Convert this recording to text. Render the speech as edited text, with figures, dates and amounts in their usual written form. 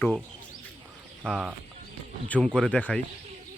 একটু জুম করে দেখাই।